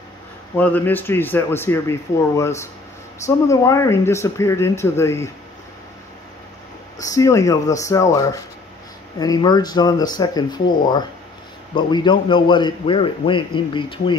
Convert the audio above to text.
One of the mysteries that was here before was some of the wiring disappeared into the ceiling of the cellar and emerged on the second floor, but we don't know where it went in between.